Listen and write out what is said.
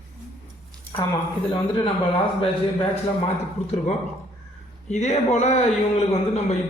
ஆமாம், இதில் வந்துட்டு நம்ம லாஸ்ட் பேட்ச்லாம் மாற்றி கொடுத்துருக்கோம். இதே போல் இவங்களுக்கு வந்து நம்ம.